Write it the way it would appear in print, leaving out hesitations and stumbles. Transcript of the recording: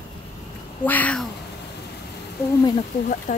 Wow! Oh, may nakuha tayo.